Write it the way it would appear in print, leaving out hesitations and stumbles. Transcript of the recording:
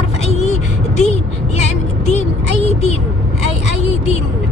في اي دين، يعني دين، اي دين، اي دين.